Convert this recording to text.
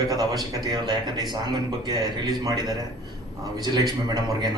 ಬೇಕಾದ ಅವಶ್ಯಕತೆ ಇರಲ್ಲ, ಯಾಕಂದರೆ ಈ ಸಾಂಗಿನ ಬಗ್ಗೆ ರಿಲೀಸ್ ಮಾಡಿದ್ದಾರೆ. ವಿಜಯಲಕ್ಷ್ಮಿ ಮೇಡಮ್ ಅವ್ರಿಗೆ.